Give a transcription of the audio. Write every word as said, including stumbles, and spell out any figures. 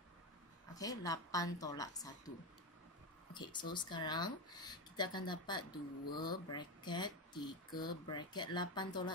Okey, lapan tolak satu. Okey, so sekarang kita akan dapat dua bracket tiga bracket lapan tolak.